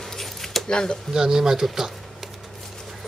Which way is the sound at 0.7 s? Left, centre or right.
Centre.